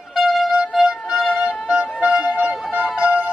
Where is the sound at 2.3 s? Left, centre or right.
Right.